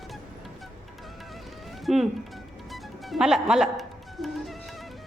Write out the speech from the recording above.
మళ్ళా మళ్ళా.